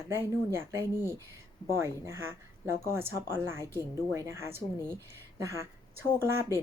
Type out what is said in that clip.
ได้นู่นอยากได้นี่บ่อยนะคะ แล้วก็ช็อปออนไลน์เก่งด้วยนะคะ ช่วงนี้นะคะ โชคลาภเด่น